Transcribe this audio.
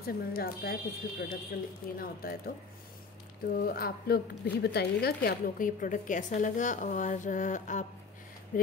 से मिल जाता है कुछ भी प्रोडक्ट लेना होता है तो। आप लोग भी बताइएगा कि आप लोगों को ये प्रोडक्ट कैसा लगा और आप।